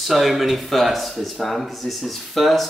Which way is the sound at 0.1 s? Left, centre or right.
Centre.